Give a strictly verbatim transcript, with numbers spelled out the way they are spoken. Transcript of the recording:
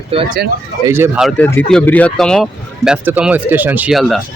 দেখতে পাচ্ছেন এই যে ভারতের দ্বিতীয় বৃহত্তম ব্যস্ততম স্টেশন শিয়ালদা।